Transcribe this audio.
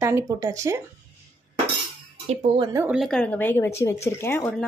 தண்ணி போட்டாச்சு. இப்போது வந்து உருளைக்கிழங்கு வேக வச்சு வச்சுருக்கேன். ஒரு